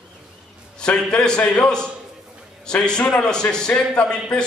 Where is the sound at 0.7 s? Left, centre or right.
Centre.